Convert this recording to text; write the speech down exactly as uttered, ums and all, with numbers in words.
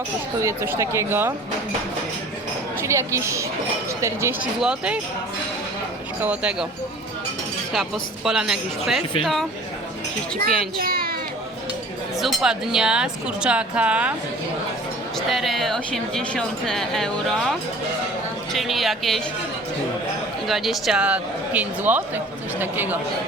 Kosztuje coś takiego, czyli jakieś czterdzieści złotych, coś koło tego. Chyba pos- polane jakieś pesto, trzydzieści pięć. Zupa dnia z kurczaka cztery osiemdziesiąt euro, czyli jakieś dwadzieścia pięć złotych, coś takiego.